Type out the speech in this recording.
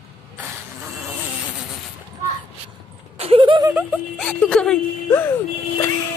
Guys.